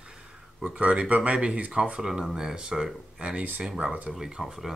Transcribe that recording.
with Cody, but maybe he's confident in there. So, and he seemed relatively confident.